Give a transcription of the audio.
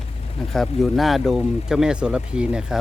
นะครับ อยู่หน้าโดมเจ้าแม่โสระพีเนี่ยครับ